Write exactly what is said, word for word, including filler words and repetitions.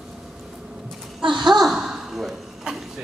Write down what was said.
Aha! What?